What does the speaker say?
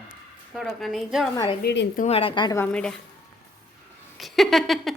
થોડોક. અને જો અમારે બીડીને ધુમાડા કાઢવા મળ્યા.